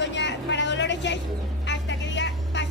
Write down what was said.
Para Dolores ya es hasta que diga.